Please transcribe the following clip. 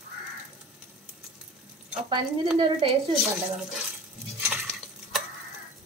ആ പനിനീരിന്റെ ഒരു ടേസ്റ്റ് കിട്ടണ്ടേ നമുക്ക്.